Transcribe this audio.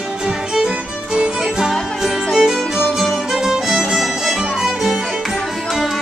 If I had my face, I'd just be going boom, boom, boom, like that. Like.